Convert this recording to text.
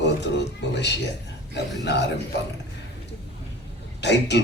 கோத்ரோத்பவசிய அப்படின்னு ஆரம்பிப்பாங்க. டைட்டில்.